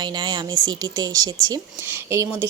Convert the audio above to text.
নাই, আমি সিটিতে এসেছি। এরই মধ্যে।